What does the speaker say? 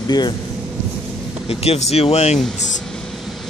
Beer. It gives you wings.